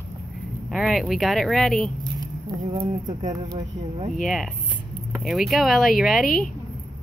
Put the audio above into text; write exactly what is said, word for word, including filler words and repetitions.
All right, we got it ready. You want me to cut it right here, right? Yes. Here we go, Ella. You ready?